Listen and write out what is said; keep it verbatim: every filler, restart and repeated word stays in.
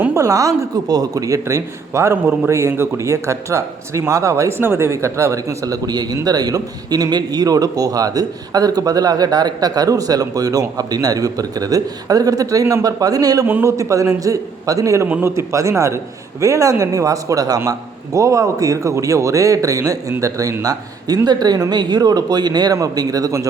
ரொம்ப லாங்குக்கு போகக்கூடிய ட்ரெயின். வாரம் ஒரு முறை இயங்கக்கூடிய கட்ரா, ஸ்ரீ மாதா வைஷ்ணவ தேவி கட்ரா வரைக்கும் செல்லக்கூடிய இந்த ரயிலும் இனிமேல் ஈரோடு போகாது. அதற்கு பதிலாக டைரெக்டாக கரூர் சேலம் போயிடும் அப்படின்னு அறிவிப்பு இருக்கிறது. அதற்கடுத்து ட்ரெயின் நம்பர் பதினேழு முந்நூற்றி பதினஞ்சு, பதினேழு முந்நூற்றி பதினாறு வேளாங்கண்ணி வாஸ்கோடகாமா, கோவாவுக்கு இருக்கக்கூடிய ஒரே ட்ரெயின் இந்த ட்ரெயின் தான். இந்த ட்ரெயினுமே ஈரோடு போய் நேரம் அப்படிங்கிறது கொஞ்சம்.